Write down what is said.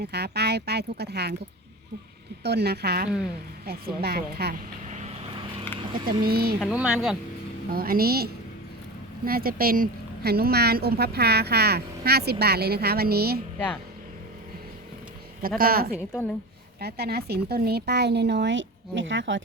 นะคะ ป้ายทุกกระถางทุกต้นนะคะ 80 บาทค่ะ แล้วก็จะมี หนุมานก่อน อ๋ออันนี้น่าจะเป็นหนุมานอมพระพาค่ะ50 บาทเลยนะคะ วันนี้ จ้ะ แล้วก็ รัตนสินอีกต้นหนึ่ง รัตนสินต้นนี้ป้ายน้อยๆไหมคะขอ